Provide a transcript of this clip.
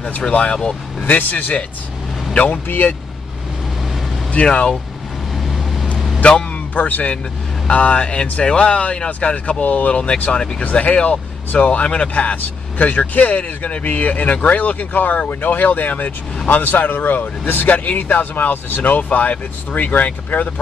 That's reliable. This is it. Don't be a, you know, dumb person and say, well, you know, it's got a couple of little nicks on it because of the hail, so I'm going to pass. Because your kid is going to be in a great looking car with no hail damage on the side of the road. This has got 80,000 miles. It's an 05. It's 3 grand. Compare the